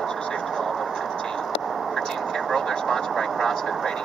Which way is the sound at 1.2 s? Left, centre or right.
Centre.